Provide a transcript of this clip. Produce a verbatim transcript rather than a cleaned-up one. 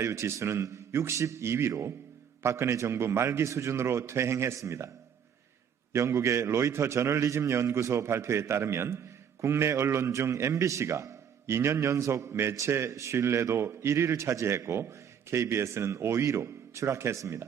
지수는 육십이 위로 박근혜 정부 말기 수준으로 퇴행했습니다. 영국의 로이터 저널리즘 연구소 발표에 따르면 국내 언론 중 엠비씨가 이 년 연속 매체 신뢰도 일 위를 차지했고 케이비에스는 오 위로 추락했습니다.